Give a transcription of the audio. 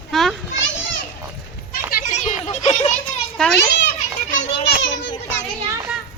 हा, काय म्हणते?